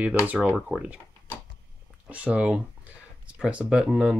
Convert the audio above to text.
Those are all recorded. So let's press a button on